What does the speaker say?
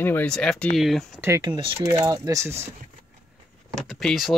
Anyways, after you taken the screw out, this is what the piece looks.